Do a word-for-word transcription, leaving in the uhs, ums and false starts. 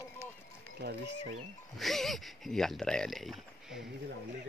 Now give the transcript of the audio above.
ये हल रहा है।